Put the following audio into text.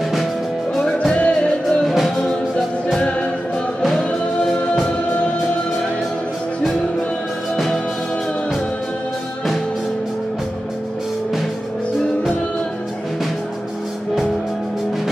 Or did the ones upstairs love us too much? Too much.